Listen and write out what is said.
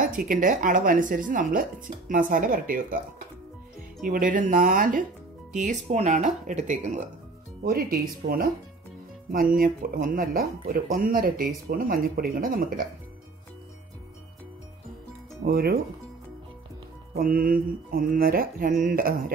ചിക്കന്റെ അളവനുസരിച്ച് നമ്മൾ മസാല പുരട്ടി വെക്കുക. ഇവിടെ ഒരു 4 ടീസ്പൂണാണ് എടുത്തേക്കുന്നത്. ഒരു ടീസ്പൂണ് മഞ്ഞപ്പൊടി, ഒന്നല്ല ഒരു 1.5 ടീസ്പൂണ് മഞ്ഞപ്പൊടിയും കൂടെ നമുക്കിടാം. ഒരു 1.5 2.